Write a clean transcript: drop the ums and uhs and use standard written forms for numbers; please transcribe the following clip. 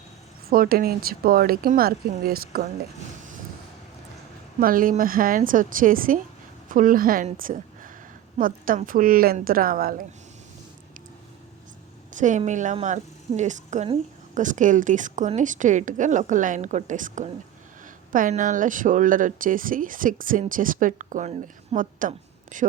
14 inch బాడీకి marking చేసుకోండి. మళ్ళీ మా హ్యాండ్స్ వచ్చేసి ఫుల్ హ్యాండ్స్, మొత్తం ఫుల్ లెంత్ రావాలి. సేమ్ ఇలా మార్కింగ్ చేసుకొని ఒక స్కేల్ తీసుకొని స్ట్రైట్గా ఒక లైన్ కొట్టేసుకోండి. పైన షోల్డర్ వచ్చేసి 6 ఇంచెస్ పెట్టుకోండి మొత్తం.